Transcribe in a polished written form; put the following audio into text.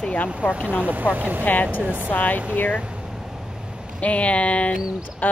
See, I'm parking on the parking pad to the side here. And